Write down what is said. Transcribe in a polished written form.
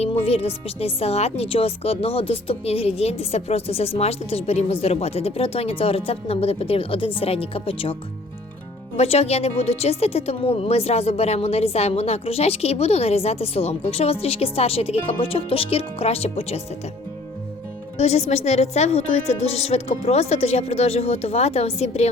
Неймовірно смачний салат, нічого складного, доступні інгредієнти, все просто, все смачно, тож берімо до роботи. Для приготування цього рецепту нам буде потрібен один середній кабачок. Кабачок я не буду чистити, тому ми зразу беремо, нарізаємо на кружечки і буду нарізати соломку. Якщо у вас трішки старший такий кабачок, то шкірку краще почистити. Дуже смачний рецепт, готується дуже швидко, просто, тож я продовжую готувати. Вам всім приємного.